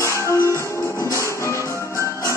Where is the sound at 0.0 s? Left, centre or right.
Left.